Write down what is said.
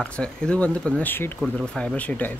இது வந்து பார்த்தீங்கன்னா ஷீட் கொடுத்துருக்கோம், ஃபைபர் ஷீட்டு.